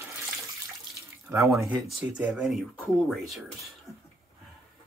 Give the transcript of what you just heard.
And I want to hit and see if they have any cool razors.